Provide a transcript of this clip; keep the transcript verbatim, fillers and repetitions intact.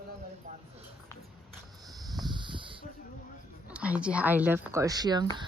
এই যে I love Kurseong.